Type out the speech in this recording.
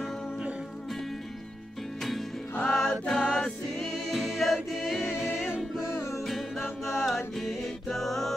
Atasi ding bu nanga nyik.